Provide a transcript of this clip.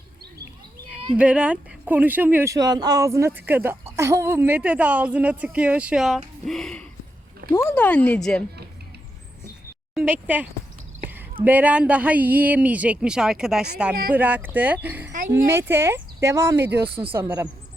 Beren konuşamıyor şu an. Ağzına tıkadı. Ama Mete de ağzına tıkıyor şu an. Ne oldu anneciğim? Bekle. Beren daha yiyemeyecekmiş arkadaşlar. Bıraktı. Mete devam ediyorsun sanırım.